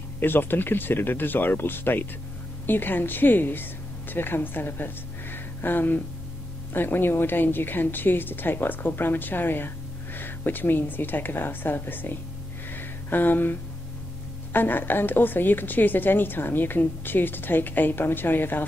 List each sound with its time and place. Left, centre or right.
0.2 s a woman's voice: left
12.7 s a sound: left
14.5 s a woman's voice: left